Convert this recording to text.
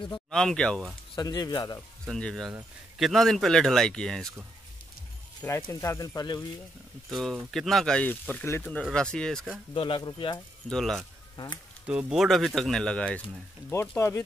नाम क्या हुआ? संजीव यादव। संजीव यादव। कितना दिन पहले ढलाई किए हैं इसको? ढलाई 3-4 दिन पहले हुई है। तो कितना का ये प्रचलित राशि है इसका? 2 लाख रुपया है। 2 लाख। हाँ। तो बोर्ड अभी तक नहीं लगा है इसमें? बोर्ड तो अभी।